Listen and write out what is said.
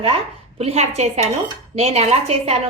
పులిహోర చేశాను. నేను ఎలా చేశానో.